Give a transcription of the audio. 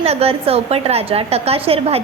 नगर चौपट राजा टकाशेर भाजी.